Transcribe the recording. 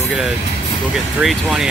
We'll get 320